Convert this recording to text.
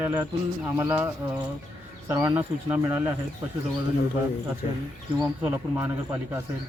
कार्यालयातून आम्हाला सर्वांना सूचना मिळाल्या आहेत. पशुसंवर्धन विभाग असेल किंवा सोलापूर महानगरपालिका असेल.